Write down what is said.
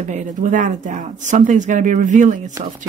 Without a doubt. Something's going to be revealing itself to